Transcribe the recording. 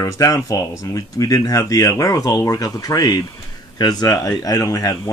There was downfalls, and we didn't have the wherewithal to work out the trade because I'd only had